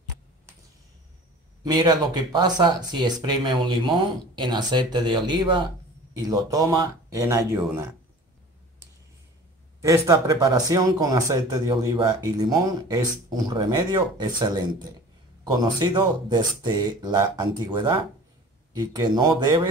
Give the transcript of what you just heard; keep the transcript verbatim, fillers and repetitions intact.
Mira lo que pasa si exprime un limón en aceite de oliva y lo toma en ayuna. Esta preparación con aceite de oliva y limón es un remedio excelente, conocido desde la antigüedad y que no debe